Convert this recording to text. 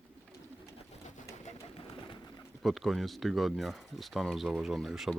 Pod koniec tygodnia zostaną założone już.